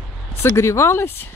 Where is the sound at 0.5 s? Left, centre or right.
Left.